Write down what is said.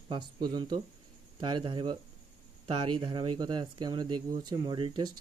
5 পর্যন্ত। তারই ধারাবাহিকতায় আজকে আমরা দেখব হচ্ছে মডেল টেস্ট।